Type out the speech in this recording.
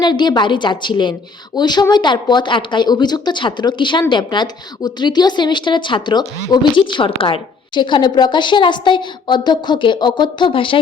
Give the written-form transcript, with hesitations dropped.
দিয়ে বাড়ি যাচ্ছিলেন। ওই সময় তার পথ আটকায় অভিযুক্ত ছাত্র কিষাণ দেবনাথ ও তৃতীয় সেমিস্টারের ছাত্র অভিজিৎ সরকার। সেখানে প্রকাশ্যে রাস্তায় অধ্যক্ষকে অকথ্য ভাষায়।